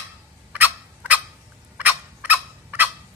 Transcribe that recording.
(no speech)